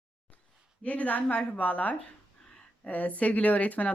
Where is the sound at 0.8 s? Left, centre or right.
Left.